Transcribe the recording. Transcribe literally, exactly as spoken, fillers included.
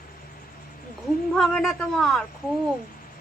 ঘুম ভাঙে না তোমার, ঘুম।